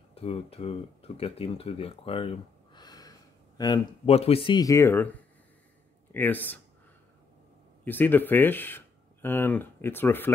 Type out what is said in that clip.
To get into the aquarium. And what we see here is, you see the fish and it's reflected.